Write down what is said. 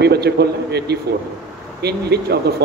बच्चे खोल लें 84। In which of the